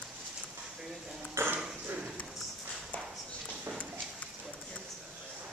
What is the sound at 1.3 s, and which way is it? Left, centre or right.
Burping, right.